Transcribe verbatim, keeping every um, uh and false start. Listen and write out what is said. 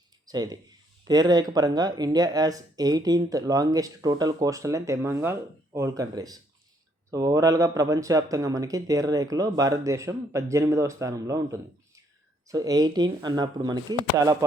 So ఇది తీరరేఖ పరంగా India has eighteenth longest total coastal length among all world countries. So ఓవరాల్గా ప్రపంచవ్యాప్తంగా మనకి తీరరేఖలో భారతదేశం పద్దెనిమిదవ స్థానంలో ఉంటుంది. సో ఎయిటీన్ అన్నప్పుడు మనకి చాలా.